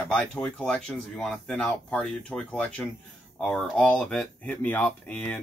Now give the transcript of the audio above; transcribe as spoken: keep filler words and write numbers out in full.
I buy toy collections. If you want to thin out part of your toy collection or all of it, hit me up and